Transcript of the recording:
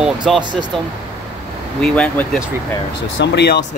Exhaust system. We went with this repair. So somebody else